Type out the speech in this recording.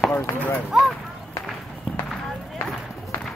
Cars and drivers.